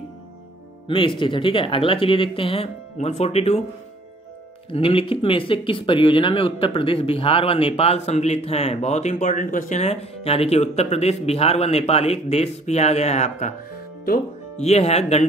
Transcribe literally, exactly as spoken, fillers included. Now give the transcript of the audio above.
में स्थित है, ठीक है। अगला चलिए देखते हैं एक सौ बयालीस, निम्नलिखित में से किस परियोजना में उत्तर प्रदेश, बिहार व नेपाल सम्मिलित हैं? बहुत ही इंपॉर्टेंट क्वेश्चन है। यहाँ देखिए उत्तर प्रदेश, बिहार व नेपाल एक देश भी आ गया है आपका, तो ये है गंडक।